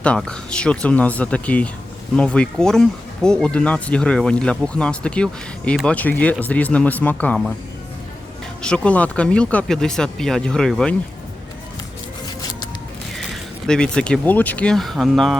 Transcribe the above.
Так, що це у нас за такий новий корм? По 11 гривень для пухнастиків. І бачу, є з різними смаками. Шоколадка Мілка 55 гривень. Дивіться, які булочки на